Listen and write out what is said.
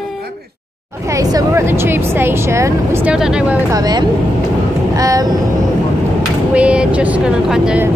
Okay, so we're at the tube station. We still don't know where we're going. We're just going to kind of